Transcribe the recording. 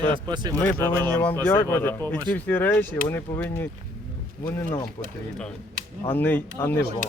Ми Спасибо, ребята, повинні вам дякувати. спасибо за помощь. І ці всі речі, вони нам потрібні, а не вам.